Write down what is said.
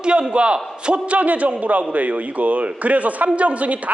소견과 소정의 정부라고 그래요, 이걸. 그래서 삼정승이 다.